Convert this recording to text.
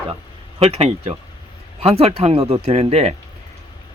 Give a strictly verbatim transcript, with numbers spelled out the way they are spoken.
자, 설탕 있죠. 황설탕 넣어도 되는데.